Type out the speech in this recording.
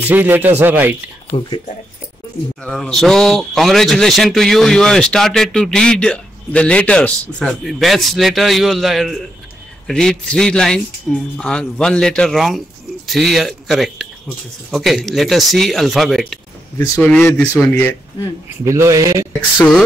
Three letters are right. Okay. So congratulations to you. You have started to read the letters. Sir. Best letter you will read three line, and one letter wrong, three correct. Okay, sir. Okay, let us see alphabet. This one A, this one A. Below A. X.